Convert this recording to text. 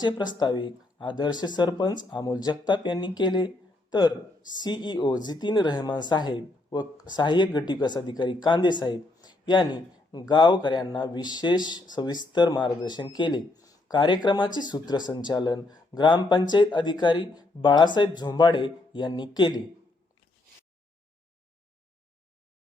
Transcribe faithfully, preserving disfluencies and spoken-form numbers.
चे प्रस्ताविक आदर्श सरपंच अमोल जगताप यांनी केले, तर सीईओ जितीन रहमान साहेब व सहाय्यक गटविकास अधिकारी कांदे साहेब यांनी गावकऱ्यांना विशेष सविस्तर मार्गदर्शन केले. कार्यक्रमाचे सूत्रसंचालन ग्रामपंचायत अधिकारी बाळासाहेब झोंबाडे यांनी केले.